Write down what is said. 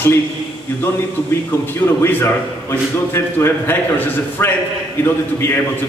You don't need to be computer wizard, or you don't have to have hackers as a friend in order to be able to.